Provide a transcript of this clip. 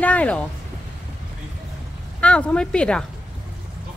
ได้เหรอ อ้าวทำไมปิดอ่ะ?